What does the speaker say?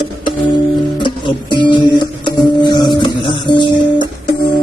Obity jak kulka w bilardzie.